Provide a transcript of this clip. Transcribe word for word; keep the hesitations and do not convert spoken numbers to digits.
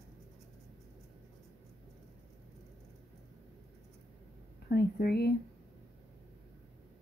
twenty-three.